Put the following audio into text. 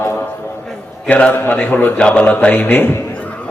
কেরাত মানে হলো জাবালাতাইনে।